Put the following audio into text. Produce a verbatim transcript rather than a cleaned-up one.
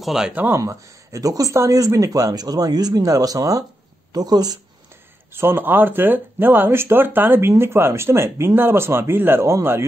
Kolay, tamam mı? E dokuz tane yüz binlik varmış. O zaman yüz binler basamağı dokuz. Son artı ne varmış? dört tane binlik varmış, değil mi? Binler basamağı birler, onlar,